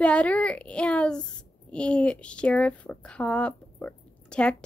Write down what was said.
better as a sheriff or cop or detective.